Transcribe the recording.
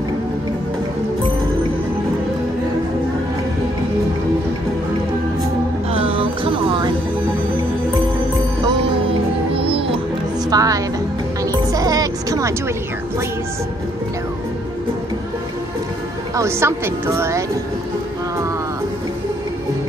Oh, come on. Oh, it's 5. I need 6. Come on, do it here, please. No. Oh, something good.